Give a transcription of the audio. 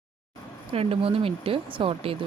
2-3 minute saute ചെയ്ത്.